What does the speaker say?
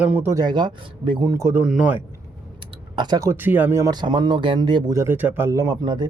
মতো জায়গা বেগুনকোদর নয়। আশা করছি আমি আমার সামান্য জ্ঞান দিয়ে বোঝাতে পারলাম আপনাদের।